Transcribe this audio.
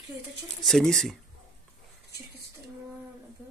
Kde je ta čerka? Sedni si. Ta čerka se tady minule nebyla.